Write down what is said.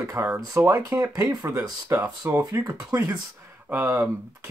Card, so I can't pay for this stuff. So if you could please